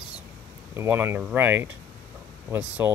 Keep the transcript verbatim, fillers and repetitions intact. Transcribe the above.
The one on the right was sold.